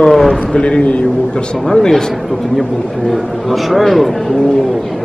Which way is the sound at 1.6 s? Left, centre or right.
Centre.